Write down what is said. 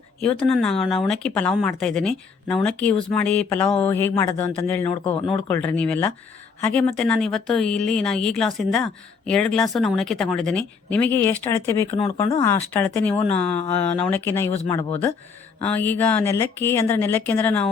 ಇವತ್ತು ನಾನು ನವಣಕ್ಕಿ ಪಲಾವ್ ಮಾಡ್ತಾಯಿದ್ದೀನಿ. ನವಣಕ್ಕಿ ಯೂಸ್ ಮಾಡಿ ಪಲಾವ್ ಹೇಗೆ ಮಾಡೋದು ಅಂತಂದೇಳಿ ನೋಡ್ಕೊಳ್ರಿ ನೀವೆಲ್ಲ. ಹಾಗೆ ಮತ್ತು ನಾನು ಇವತ್ತು ಇಲ್ಲಿ ಈ ಗ್ಲಾಸಿಂದ 2 ಗ್ಲಾಸು ನವಣಕ್ಕಿ ತೊಗೊಂಡಿದ್ದೀನಿ. ನಿಮಗೆ ಎಷ್ಟು ಅಳತೆ ಬೇಕು ನೋಡಿಕೊಂಡು ಅಷ್ಟು ಅಳತೆ ನೀವು ನವಣಕ್ಕಿನ ಯೂಸ್ ಮಾಡ್ಬೋದು. ಈಗ ನೆಲಕ್ಕಿ ಅಂದ್ರೆ ನಾವು.